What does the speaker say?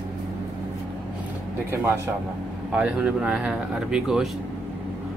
देखिए माशाअल्लाह आज हमने बनाया है अरबी गोश्त।